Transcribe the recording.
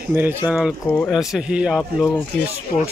मेरे चैनल को ऐसे ही आप लोगों की सपोर्ट।